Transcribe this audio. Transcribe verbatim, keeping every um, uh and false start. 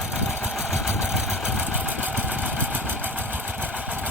(no speech)